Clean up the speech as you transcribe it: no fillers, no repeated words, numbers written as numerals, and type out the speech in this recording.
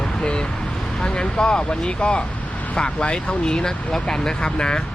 โอเค ถ้างั้นก็วันนี้ก็ฝากไว้เท่านี้นะแล้วกันนะครับนะ